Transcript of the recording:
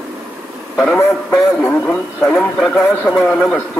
பரமாத்மா எங்கும் ஸ்வயம் பிரகாசமான வஸ்து.